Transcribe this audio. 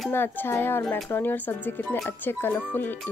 कितना अच्छा है और मैक्रोनी और सब्जी कितने अच्छे कलरफुल।